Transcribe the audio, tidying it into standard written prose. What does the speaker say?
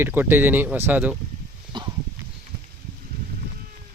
ಕೊಟ್ಟಿದ್ದೀನಿ ಹೊಸದು.